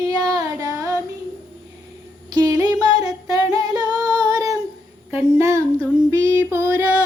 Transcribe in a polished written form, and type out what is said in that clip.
ആടാമി കിളിമരത്തണലോരം കണ്ണാം തുമ്പി പോരാ.